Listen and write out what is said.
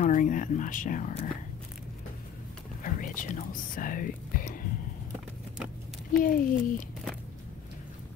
Encountering that in my shower. Original soap. Yay.